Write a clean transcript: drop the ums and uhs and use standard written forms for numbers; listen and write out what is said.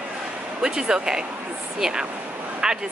Which is okay, because, you know, I just